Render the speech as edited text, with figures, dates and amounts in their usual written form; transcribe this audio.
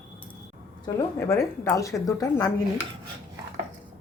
চলো এবারে ডাল সেদ্ধটা নামিয়ে নিই।